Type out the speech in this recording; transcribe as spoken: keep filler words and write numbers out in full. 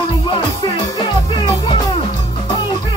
Nobody said goddamn word. Hold.